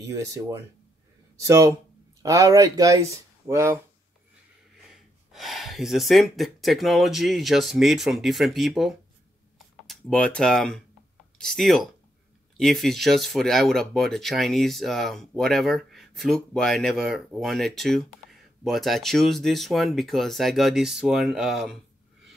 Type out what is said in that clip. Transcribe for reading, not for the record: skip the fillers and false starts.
USA one. So, all right, guys. Well, it's the same technology, just made from different people. But still, if it's just for the, I would have bought the Chinese whatever Fluke, but I never wanted to. But I choose this one because I got this one.